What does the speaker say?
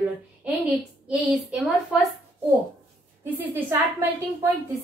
And its A is amorphous O. This is the sharp melting point. This